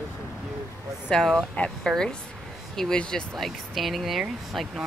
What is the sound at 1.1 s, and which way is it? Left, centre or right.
Speech, centre.